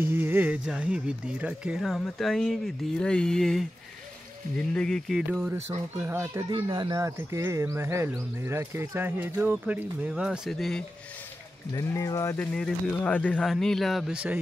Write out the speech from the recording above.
ये जाही विधि रखे राम ताही विधि रहिए। जिंदगी की डोर सौंप हाथ दीनानाथ के, महलों में रखे चाहे झोपड़ी में वास दे। धन्यवाद निर्विवाद हानि लाभ सही।